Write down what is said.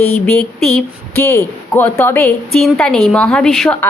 এই ব্যক্তি কে? তবে চিন্তা নেই, মহাবিশ্ব।